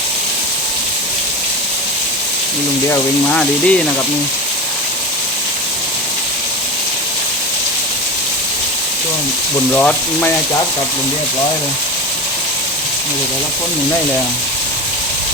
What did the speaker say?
นี่ลุงเดียววิ่งมาดีๆนะครับนี่ ช่วงบนรถไม่ให้จับกับลุงเดียวปล่อยเลย ไม่รู้แต่ละคนอยู่ไหนแล้ว